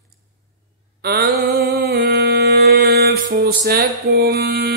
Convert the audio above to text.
أنفسكم.